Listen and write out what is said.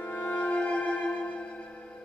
(no speech)